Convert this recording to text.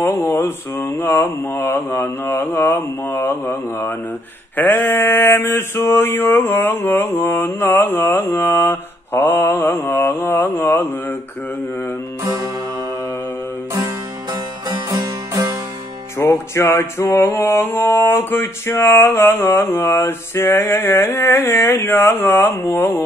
Olsun aman aman, hem suyuna halkına. Çokça çokça selam.